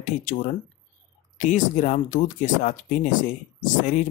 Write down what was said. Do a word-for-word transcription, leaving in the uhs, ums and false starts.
चूर्ण तीस ग्राम दूध के साथ पीने से शरीर।